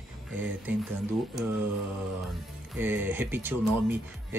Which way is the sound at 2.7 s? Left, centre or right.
Centre.